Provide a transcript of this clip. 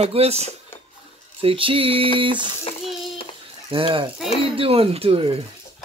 Gwis, say cheese. Yeah, what are you doing to her?